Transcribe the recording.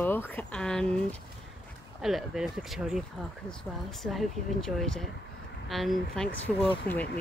Walk and a little bit of Victoria Park as well. So I hope you've enjoyed it, and thanks for walking with me.